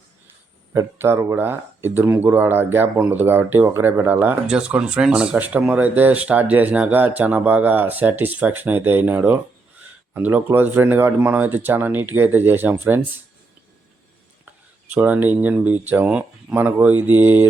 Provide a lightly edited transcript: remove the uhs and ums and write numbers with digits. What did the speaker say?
పెడతారు కూడా ఇద్దరు ముగ్గురు, ఆడ గ్యాప్ ఉండదు కాబట్టి ఒకరే పెట్టాలా. చేసుకోండి ఫ్రెండ్స్. మన కస్టమర్ అయితే స్టార్ట్ చేసినాక చాలా బాగా సాటిస్ఫాక్షన్ అయితే అయినాడు. అందులో క్లోజ్ ఫ్రెండ్ కాబట్టి మనం అయితే చాలా నీట్గా అయితే చేసాం ఫ్రెండ్స్. చూడండి, ఇంజిన్ బిగించాము. మనకు ఇది.